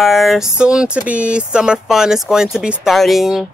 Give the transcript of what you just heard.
Our soon-to-be summer fun is going to be starting.